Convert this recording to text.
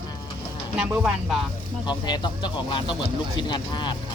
Number one บ่ ของแท้ต้องเจ้าของร้านต้องเหมือนลูกชิ้นงานทาสค่ะ